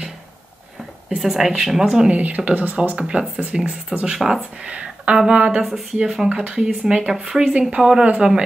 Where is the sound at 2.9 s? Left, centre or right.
Centre.